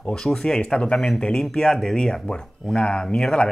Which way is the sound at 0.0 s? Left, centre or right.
Centre.